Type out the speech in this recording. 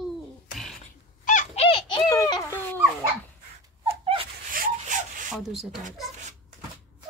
All those attacks.